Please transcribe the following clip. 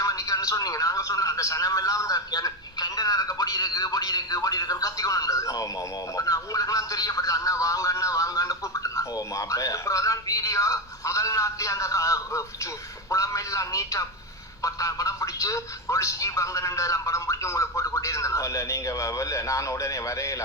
நிக்கிறேன்னு சொன்னீங்க. நாங்க சொன்ன அந்த சனம் எல்லாம் அந்த கண்டனருக்கு பொடி இருக்கு பொடி இருக்கு பொடி இருக்குன்னு கத்தி கொண்டு இருந்தது. ஆமாம் ஆமாம். அப்ப நான் உங்களுக்கு எல்லாம் தெரியப்படுது, அண்ணா வாங்க அண்ணா வாங்கன்னு கூப்பிட்டு. ஆமாம். அப்ப அதுக்கப்புறம் தான் வீடியோ முதல் நாட்டி அந்த குளம் எல்லாம் நீட்டா படம் பிடிச்சு போலீஸ் ஜீப் அங்க நின்றதெல்லாம் படம் பிடிச்சு உங்களை போட்டு கொண்டே இருந்தேன். இல்லை, நீங்க இல்லை, நான் உடனே வரையில.